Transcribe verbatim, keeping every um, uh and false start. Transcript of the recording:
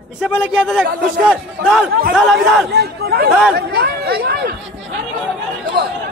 इससे पहले किया था देख, पुष्कर डाल डाल अभी डाल डाल।